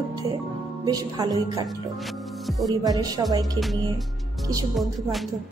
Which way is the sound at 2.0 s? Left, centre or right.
Centre.